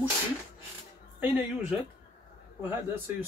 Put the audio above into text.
المشكل أين يوجد، وهذا.